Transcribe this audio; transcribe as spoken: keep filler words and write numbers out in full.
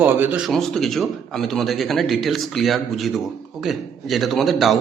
অবিবাহিত সমস্ত কিছু আমি তোমাদেরকে এখানে ডিটেলস ক্লিয়ার বুঝিয়ে দেবো, ওকে, যেটা তোমাদের ডাউট।